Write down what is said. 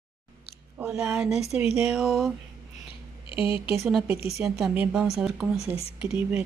Hola, en este video, que es una petición también, vamos a ver cómo se escribe.